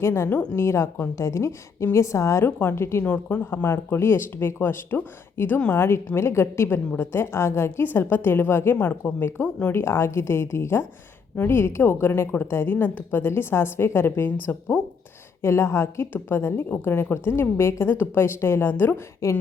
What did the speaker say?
ನಾನು ನೀರು ಹಾಕ್ಕೊಳ್ತಾ ಇದ್ದೀನಿ. ನಿಮಗೆ ಸಾರು ಕ್ವಾಂಟಿಟಿ ನೋಡ್ಕೊಂಡು ಮಾಡ್ಕೊಳ್ಳಿ, ಎಷ್ಟು ಬೇಕೋ ಅಷ್ಟು. ಇದು ಮಾಡಿಟ್ಟ ಮೇಲೆ ಗಟ್ಟಿ ಬಂದ್ಬಿಡುತ್ತೆ, ಹಾಗಾಗಿ ಸ್ವಲ್ಪ ತೆಳುವಾಗೆ ಮಾಡ್ಕೊಬೇಕು. ನೋಡಿ ಆಗಿದೆ ಇದೀಗ. ನೋಡಿ ಇದಕ್ಕೆ ಒಗ್ಗರಣೆ ಕೊಡ್ತಾಯಿದ್ದೀನಿ ನಾನು. ತುಪ್ಪದಲ್ಲಿ ಸಾಸಿವೆ, ಕರಿಬೇವಿನ ಸೊಪ್ಪು ಎಲ್ಲ ಹಾಕಿ ತುಪ್ಪದಲ್ಲಿ ಒಗ್ಗರಣೆ ಕೊಡ್ತೀನಿ. ನಿಮ್ಗೆ ಬೇಕಂದರೆ ತುಪ್ಪ ಇಷ್ಟ ಇಲ್ಲ ಅಂದರೂ ಎಣ್ಣೆ.